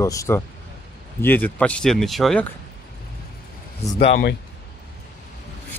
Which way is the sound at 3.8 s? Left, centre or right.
Centre.